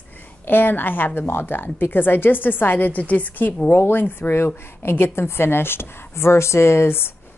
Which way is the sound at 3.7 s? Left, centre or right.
Left.